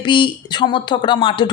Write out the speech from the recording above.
সমর্থকরা মাঠে।